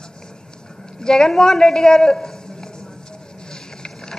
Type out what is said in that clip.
జగన్మోహన్ రెడ్డి గారు.